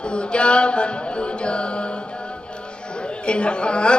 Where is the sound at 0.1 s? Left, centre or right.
Left.